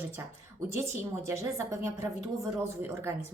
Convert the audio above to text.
Życia. U dzieci i młodzieży zapewnia prawidłowy rozwój organizmu.